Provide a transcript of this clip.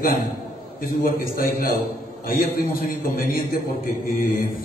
Es un lugar que está aislado. Ayer tuvimos un inconveniente porque